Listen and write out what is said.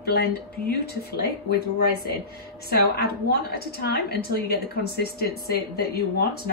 Blend beautifully with resin. So add one at a time until you get the consistency that you want. And